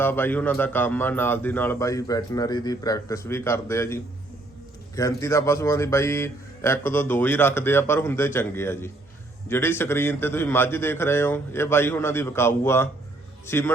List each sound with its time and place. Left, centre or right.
0.0 s a man's voice: centre